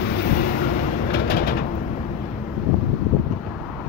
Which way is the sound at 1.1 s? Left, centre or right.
Left.